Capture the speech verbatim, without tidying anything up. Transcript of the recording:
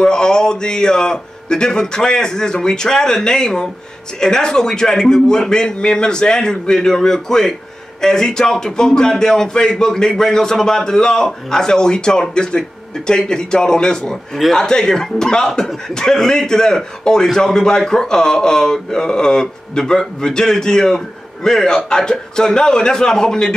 Where all the uh, the different classes is, and we try to name them, and that's what we try to get. What me and, me and Minister Andrews been doing real quick. As he talked to folks out there on Facebook, and they bring up something about the law, mm-hmm. I said, oh, he taught this the, the tape that he taught on this one. Yeah. I take it about the link to that. Oh, they talking about uh, uh, uh, the virginity of Mary. I, so another one, that's what I'm hoping to do.